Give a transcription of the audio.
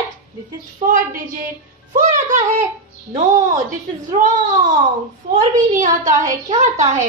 This is 4 digit. 4 आता है? No, this is wrong. 4 भी नहीं आता है. क्या आता है?